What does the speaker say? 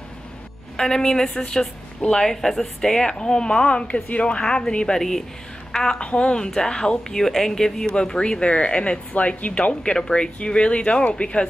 And I mean, this is just life as a stay-at-home mom, because you don't have anybody at home to help you and give you a breather. And it's like, you don't get a break. You really don't, because